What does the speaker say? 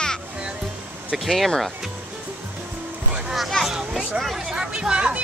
It's a camera.